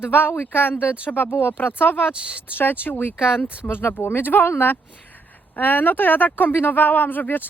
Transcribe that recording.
Dwa weekendy trzeba było pracować, trzeci weekend można było mieć wolne. No to ja tak kombinowałam, że wiecznie